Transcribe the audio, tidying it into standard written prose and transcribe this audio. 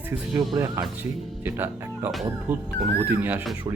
সিসির ওপরে হাঁটছি, যেটা একটা অদ্ভুত অনুভূতি নিয়ে আসে শরীর।